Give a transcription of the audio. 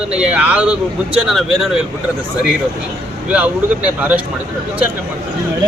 ಆಗೋದು ಮುಂಚೆ ನಾವೇನಾರು ಹೇಳ್ಬಿಟ್ರೆ ಅದು ಸರಿ ಇರೋದಿಲ್ಲ. ಇವಾಗ ಆ ಹುಡುಗರನ್ನ ಅರೆಸ್ಟ್ ಮಾಡಿದ್ರೆ ವಿಚಾರಣೆ ಮಾಡ್ತಾರೆ.